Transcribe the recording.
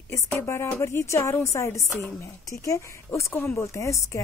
इसके बराबर, ये चारों साइड सेम है, ठीक है, उसको हम बोलते हैं।